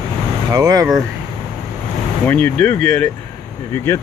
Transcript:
However, when you do get it, if you get